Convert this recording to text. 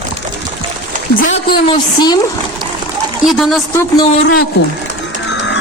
Дякуємо всім і до наступного року.